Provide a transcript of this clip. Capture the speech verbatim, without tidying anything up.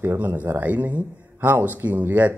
पेड़ में नज़र आई नहीं। हाँ, उसकी इमलियाँ।